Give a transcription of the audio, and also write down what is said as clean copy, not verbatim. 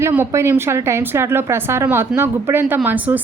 30 నిమిషాల టైం స్లాట్లో ప్రసారం అవుతున్న గుప్పెడంత మనసు.